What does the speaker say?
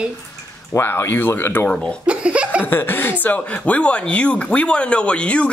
Wow, you look adorable. So we want to know what you